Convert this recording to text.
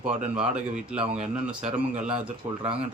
Important. வாடகை வீட்டில் அவங்க என்னென்ன சிரமங்கள்லாம் எதிர்கொள்கிறாங்க.